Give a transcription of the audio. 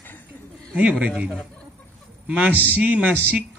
Ma io vorrei dirgli, ma sì, ma sì.